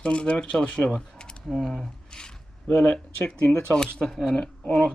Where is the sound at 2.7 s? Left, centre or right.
Left.